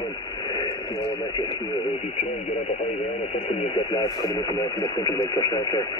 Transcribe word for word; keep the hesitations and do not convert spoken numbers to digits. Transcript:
You know, unless you, you, if you try and get onto high ground or something, you've got lads coming up and down from the country like yourself there.